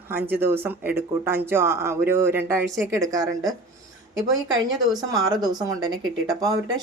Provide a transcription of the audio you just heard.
5 ദിവസം എടുക്കും കേട്ടോ. അഞ്ചോ ഒരു രണ്ടാഴ്ചയൊക്കെ എടുക്കാറുണ്ട്. ഇപ്പോൾ ഈ കഴിഞ്ഞ ദിവസം 6 ദിവസം കൊണ്ട് തന്നെ കിട്ടിയിട്ട്. അപ്പോൾ അവരുടെ